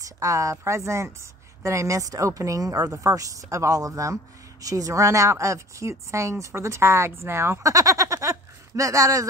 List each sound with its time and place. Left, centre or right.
0.0 s a woman's voice: right